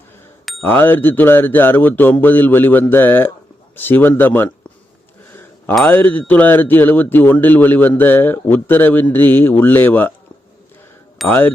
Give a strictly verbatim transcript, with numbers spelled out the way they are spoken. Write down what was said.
ஆயிரத்தி தொள்ளாயிரத்தி அறுபத்தி ஒன்பதில் வெளிவந்த சிவந்தமான், ஆயிரத்தி தொள்ளாயிரத்தி எழுபத்தி ஒன்றில் வெளிவந்த உத்தரவின்றி உள்ளேவா, ஆயிரத்தி.